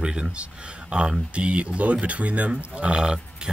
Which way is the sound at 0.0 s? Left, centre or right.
Right.